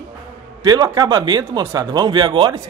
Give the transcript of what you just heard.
Pelo acabamento, moçada, vamos ver agora. Esse